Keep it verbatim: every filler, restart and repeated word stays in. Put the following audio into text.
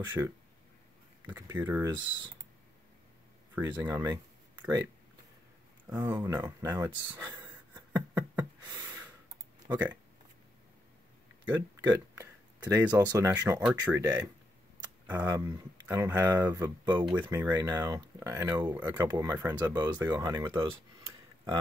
Shoot. The computer is freezing on me. Great. Oh no, now it's... Okay. Good, good. Today is also National Archery Day. Um, I don't have a bow with me right now. I know a couple of my friends have bows. They go hunting with those.